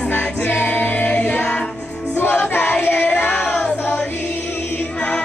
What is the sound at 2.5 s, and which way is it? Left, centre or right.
Singing, left.